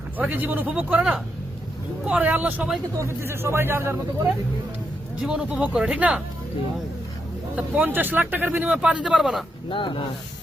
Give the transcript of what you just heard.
ওরা কি জীবন উপভোগ করে না? করে। আল্লাহ সবাইকে তৌফিক দিয়েছে, সবাই যার যার মতো করে জীবন উপভোগ করে, ঠিক না? তা 50 লাখ টাকার বিনিময়ে পা দিতে পারবা না? না।